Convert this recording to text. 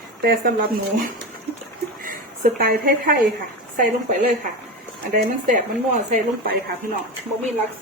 แต่สำหรับหนู สไตล์ไทยๆค่ะ ใส่ลงไปเลยค่ะ อันใดมันแสบมันนัวใส่ลงไปค่ะพี่น้องบ่มีรัก